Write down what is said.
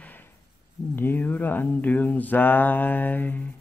Nếu đoạn đường dài.